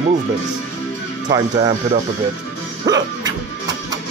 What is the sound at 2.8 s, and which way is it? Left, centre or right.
Music, centre.